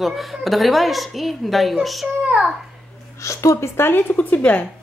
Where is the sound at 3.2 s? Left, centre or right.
Left.